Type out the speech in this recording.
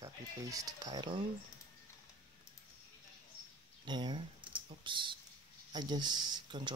Copy paste the title there. Oops, I just control.